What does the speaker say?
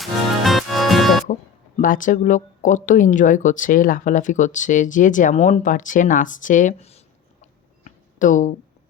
দেখো বাচ্চাগুলো কত এনজয় করছে, লাফালাফি করছে, যে যেমন পারছে নাচছে। তো।